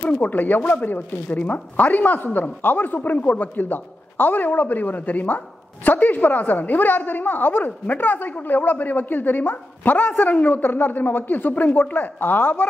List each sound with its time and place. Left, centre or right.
0.0 s speech: left
0.3 s a woman's voice: left